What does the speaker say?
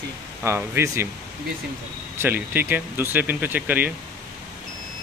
हाँ, we SIM. We SIM sir. चलिए ठीक है, दूसरे पिन पे चेक करिए।